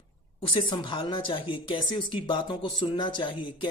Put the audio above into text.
उसे संभालना चाहिए, कैसे उसकी बातों को सुनना चाहिए।